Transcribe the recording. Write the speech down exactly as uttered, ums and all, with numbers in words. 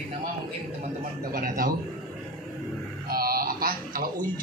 Nama mungkin teman-teman udah pada tahu. Uh, apa kalau